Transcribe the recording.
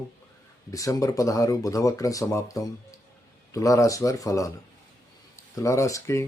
December 16 బుధవక్రం సమాప్తం. తులారాశి వారి ఫలాలు. తులారాశికి